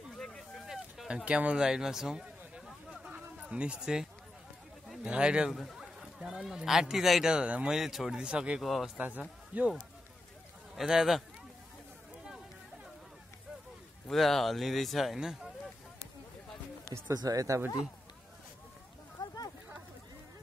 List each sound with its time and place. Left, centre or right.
0.2 s a sound: centre
4.8 s speech: centre
5.5 s speech: centre
8.6 s speech: centre
8.9 s speech: centre
10.8 s speech: centre
14.1 s speech: centre
15.1 s speech: centre
17.1 s speech: right
19.1 s a sound: left